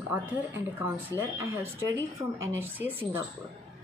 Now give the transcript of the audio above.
Author and a counselor. I have studied from NHCS Singapore.